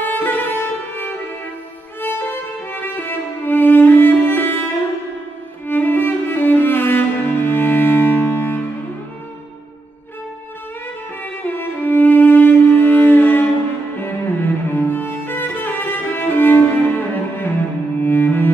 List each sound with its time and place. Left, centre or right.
0.0 s music: left
2.0 s violin: left
5.7 s music: left
11.4 s music: left
18.0 s cello: left